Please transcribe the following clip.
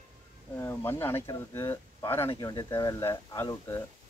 மண் அணைக்கிறதுக்கு பாறை அணைக்க வேண்டிய தேவையில்லை, ஆள் விட்டு.